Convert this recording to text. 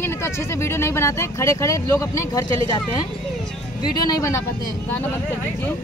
नहीं तो अच्छे से वीडियो नहीं बनाते हैं, खड़े खड़े लोग अपने घर चले जाते हैं, वीडियो नहीं बना पाते हैं। गाना बंद कर दीजिए।